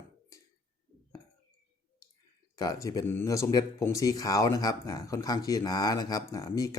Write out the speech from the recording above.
ก็จะเป็นเนื้อสมเด็จผงสีขาวนะครับค่อนข้างที่หนานะครับมี